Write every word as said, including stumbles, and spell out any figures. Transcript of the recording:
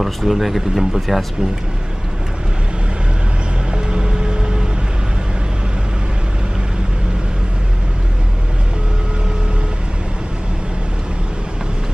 Terus dulu deh kita jemput si Asmi.